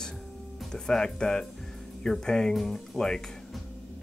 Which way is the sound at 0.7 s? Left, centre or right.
Centre.